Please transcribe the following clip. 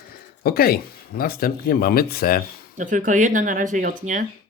Ok, następnie mamy C. No tylko jedna na razie J, nie?